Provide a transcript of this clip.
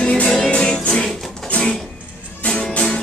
Tweet, tweet.